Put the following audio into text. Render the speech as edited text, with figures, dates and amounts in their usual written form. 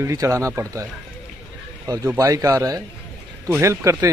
सीढ़ी चढ़ाना पड़ता है। और जो बाइक आ रहा है तो हेल्प करते हैं।